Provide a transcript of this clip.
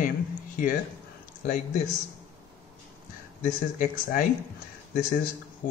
Here like this. This is xi, this is